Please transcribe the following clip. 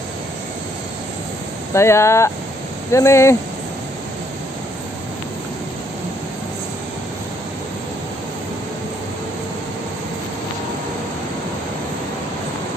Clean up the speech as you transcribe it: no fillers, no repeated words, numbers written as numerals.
Saya sini.